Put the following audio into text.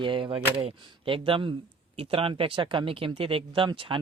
आहे वगैरे, एकदम इतरांपेक्षा कमी किमतीत एकदम छान.